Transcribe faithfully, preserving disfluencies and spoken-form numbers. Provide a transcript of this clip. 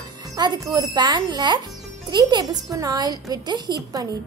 அதுக்கு ஒரு பேனில் three table spoon oil விட்டு ஹீட் பண்ணிட்டு.